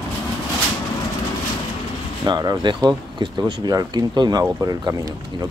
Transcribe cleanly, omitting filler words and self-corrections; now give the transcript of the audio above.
No, ahora os dejo, que tengo que subir al quinto y me hago por el camino. Y no.